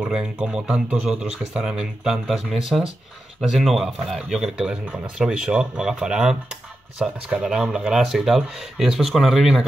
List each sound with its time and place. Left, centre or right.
0.0 s speech: centre
4.3 s speech: centre